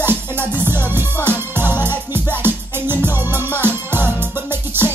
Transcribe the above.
And I deserve you fine. Holla at me back, and you know my mind. But make it change.